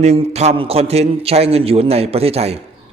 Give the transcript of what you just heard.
หนึ่งทำคอนเทนต์ใช้เงินหยวนในประเทศไทย